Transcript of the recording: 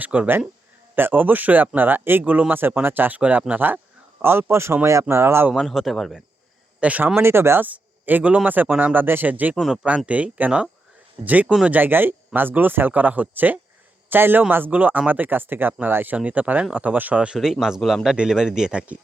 করবেন, তাই অবশ্যই আপনারা এইগুলো মাছের পোনা চাষ করে আপনারা অল্প সময়ে আপনারা লাভবান হতে পারবেন। তাই সম্মানিত ব্যাস, এগুলো মাছের পোনা আমরা দেশের যে কোনো প্রান্তেই কেন যে কোনো জায়গায় মাছগুলো সেল করা হচ্ছে। চাইলেও মাছগুলো আমাদের কাছ থেকে আপনারা এসে নিতে পারেন অথবা সরাসরি মাছগুলো আমরা ডেলিভারি দিয়ে থাকি।